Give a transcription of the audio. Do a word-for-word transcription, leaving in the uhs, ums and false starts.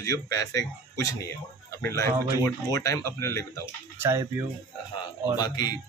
जियो, पैसे कुछ नहीं है अपनी लाइफ, हाँ जो वो टाइम अपने लिए बताओ, चाय पियो। हाँ, और बाकी।